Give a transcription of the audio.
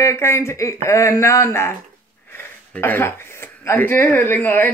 Ag caint Nana. An deireadh.